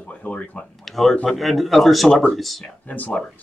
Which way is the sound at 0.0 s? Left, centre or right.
Left.